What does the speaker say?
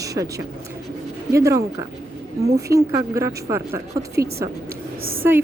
Trzecia. Biedronka, Mufinka, gra czwarta, Kotwica, Safe.